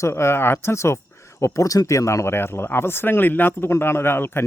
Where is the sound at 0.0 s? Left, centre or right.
Left.